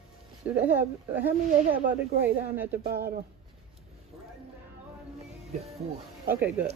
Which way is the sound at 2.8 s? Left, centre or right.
Right.